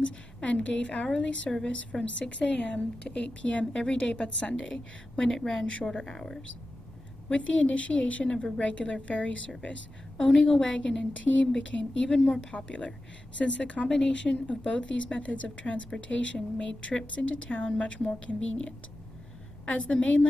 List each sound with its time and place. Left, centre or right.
0.0 s speech: left
3.7 s a woman's voice: left
7.2 s speech: left
10.1 s a woman's voice: centre
11.2 s a woman's voice: left